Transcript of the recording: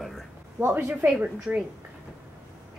Better. What was your favorite drink?